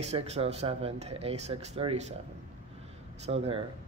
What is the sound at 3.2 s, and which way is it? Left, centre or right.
Speech, centre.